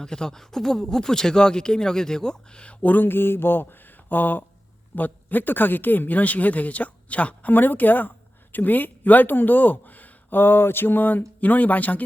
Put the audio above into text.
그래서 후프 제거하기 게임이라고 해도 되고, 오른귀 뭐 획득하기 게임 이런 식으로 해도 되겠죠. 자, 한번 해볼게요. 준비. 이 활동도 지금은 인원이 많지 않기.